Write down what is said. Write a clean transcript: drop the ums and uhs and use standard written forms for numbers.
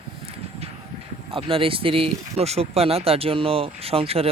আপনার স্ত্রী কোনো সুখ পায় না, তার জন্য সংসারে।